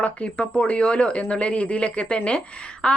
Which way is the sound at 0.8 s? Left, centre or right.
Left.